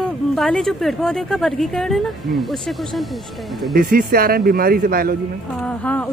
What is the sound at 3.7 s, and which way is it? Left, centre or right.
Speech, right.